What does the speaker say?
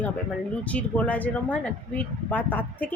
হবে, মানে লুচির গোলা যেরকম হয় না, বা তার থেকে।